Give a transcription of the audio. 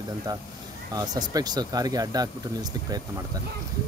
ಇದ್ದಂಥ ಸಸ್ಪೆಕ್ಟ್ಸ್ ಕಾರಿಗೆ ಅಡ್ಡ ಹಾಕ್ಬಿಟ್ಟು ನಿಲ್ಲಿಸ್ಲಿಕ್ಕೆ ಪ್ರಯತ್ನ ಮಾಡ್ತಾರೆ.